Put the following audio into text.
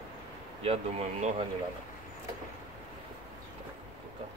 Я думаю, много не надо.